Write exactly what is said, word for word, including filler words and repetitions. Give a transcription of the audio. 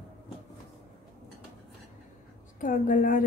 इसका गला।